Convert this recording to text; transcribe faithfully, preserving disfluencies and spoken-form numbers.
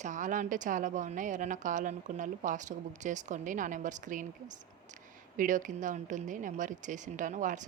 చాలా అంటే చాలా బాగున్నాయి. ఎవరైనా కావాలనుకున్న వాళ్ళు ఫాస్ట్గా బుక్ చేసుకోండి. నా number screen video కింద ఉంటుంది, నెంబర్ ఇచ్చేసి ఉంటాను. వాట్సాప్.